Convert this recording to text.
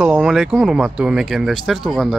Ассалому алейкум, урматтуу мекендештер, туугандар.